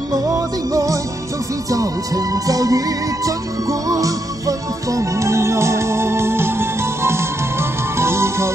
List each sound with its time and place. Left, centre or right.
0.1 s music: right